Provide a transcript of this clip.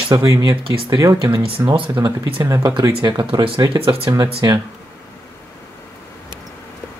Часовые метки и стрелки нанесено светонакопительное покрытие, которое светится в темноте.